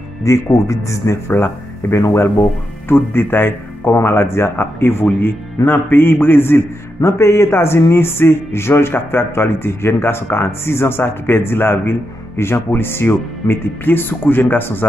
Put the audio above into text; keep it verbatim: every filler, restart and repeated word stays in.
De COVID diznèf la. Ebyen, nou pral ba w tout detay kòman maladi a ap evolye nan peyi Brezil. Nan peyi Etazini, se Jòj k ap fè aktyalite. Jèn gason karannsis an sa ki pèdi lavi l, jan polisye yo mete pye sou kou jèn gason sa.